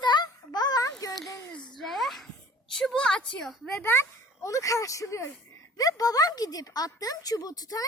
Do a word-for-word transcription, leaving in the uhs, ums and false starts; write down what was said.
Babam gördüğünüz üzere çubuğu atıyor ve ben onu karşılıyorum. Ve babam gidip attığım çubuğu tutana